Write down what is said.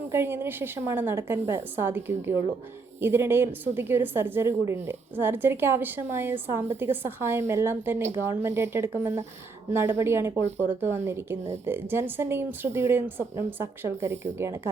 കഴിഞ്ഞതിന് ശേഷമാണ് നടക്കാൻ സാധിക്കുകയുള്ളൂ. ഇതിനിടയിൽ ശ്രുതിക്ക് ഒരു സർജറി കൂടിയുണ്ട്. സർജറിക്ക് ആവശ്യമായ സാമ്പത്തിക സഹായം എല്ലാം തന്നെ ഗവൺമെൻറ് ഏറ്റെടുക്കുമെന്ന നടപടിയാണിപ്പോൾ പുറത്തു വന്നിരിക്കുന്നത്. ജെൻസന്റെയും ശ്രുതിയുടെയും സ്വപ്നം സാക്ഷാത്കരിക്കുകയാണ്.